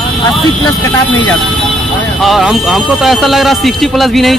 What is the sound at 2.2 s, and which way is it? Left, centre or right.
Speech, centre.